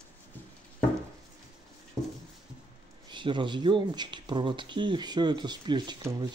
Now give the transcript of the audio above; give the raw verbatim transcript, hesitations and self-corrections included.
Все разъемчики, проводки, все это спиртиком.